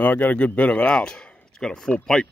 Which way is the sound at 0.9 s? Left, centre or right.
Left.